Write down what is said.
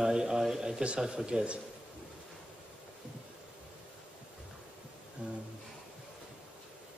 I guess I forget.